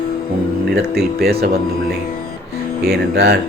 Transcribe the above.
உன்னிடத்தில் பேச வந்துள்ளேன். ஏனென்றால்